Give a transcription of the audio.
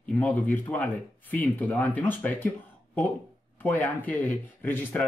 in modo virtuale, finto davanti a uno specchio, o puoi anche registrare.